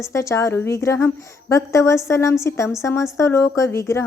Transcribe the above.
चारुविग्रहं भक्तवत्सलं सीतं समस्तलोकविग्रहं.